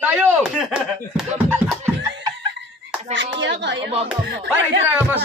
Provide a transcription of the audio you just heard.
Tayo! Ayoko, ayoko. Para hindi na.